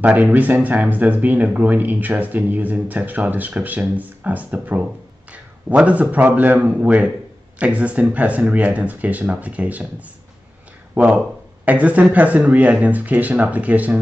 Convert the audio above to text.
But in recent times, there's been a growing interest in using textual descriptions as the probe. What is the problem with existing person reidentification applications? Well, existing person reidentification applications